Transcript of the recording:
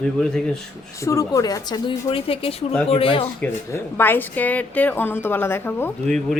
2 ভরি থেকে শুরু করে, আচ্ছা, 2 ভরি থেকে শুরু করে 22 ক্যারেট, 22 ক্যারেটের অনন্তবালা দেখাবো। 2 ভরি।